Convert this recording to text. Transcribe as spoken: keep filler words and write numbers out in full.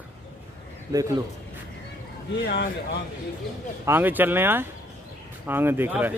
देख लो, ये आगे आगे आगे चलने आए, आगे देख रहे हैं।